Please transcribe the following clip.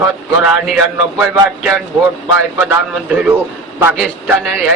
শতকরা 99% ভোট পায় প্রধানমন্ত্রী হইল। পাকিস্তানের।